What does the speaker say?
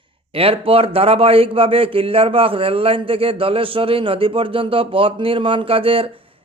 এরপর ধারাবাহিকভাবে কিল্লারবাগ রেললাইন থেকে ধলেশ্বরী নদী পর্যন্ত পথ নির্মাণ কাজের।